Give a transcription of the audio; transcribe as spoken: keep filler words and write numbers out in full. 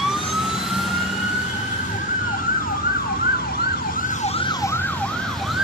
(no speech)